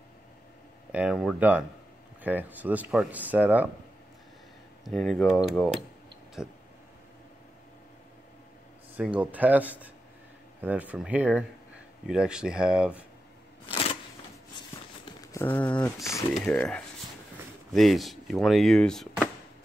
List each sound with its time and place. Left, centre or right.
0.9 s speech: centre
4.8 s speech: centre
8.9 s speech: centre
13.7 s a sound: left
15.3 s speech: centre